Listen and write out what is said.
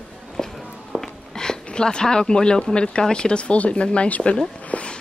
Ik laat haar ook mooi lopen met het karretje dat vol zit met mijn spullen.